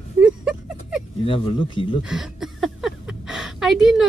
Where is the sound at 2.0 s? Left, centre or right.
Centre.